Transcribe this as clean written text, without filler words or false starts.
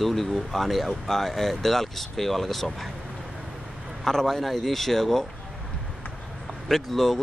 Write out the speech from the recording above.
Dawligu aanay dagaalkii sokeeye waa laga soo baxay. Waxaan rabaa inaan idiin sheego cid loogu.